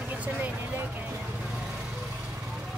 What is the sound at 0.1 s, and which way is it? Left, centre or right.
Vehicle, right.